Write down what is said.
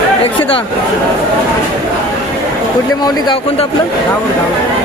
110. कुठले माऊली, गाव कोणतं आपलं?